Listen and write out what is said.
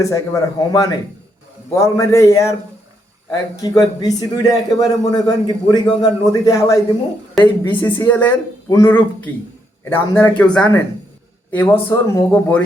একেবারে সমানে বল মেরে এর কি কয় বিসি দুইটা একেবারে মনে করেন কি বুড়িগঙ্গার নদীতে হালাই দিমু। এই বিসিসিএল এর পূর্ণরূপ কি এটা আপনারা কেউ জানেন? এবছর মোগো।